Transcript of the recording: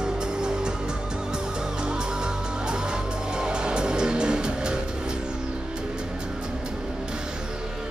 (no speech)